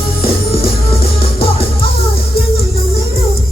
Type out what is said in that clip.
โอ้ยังไงก็ไม่รู้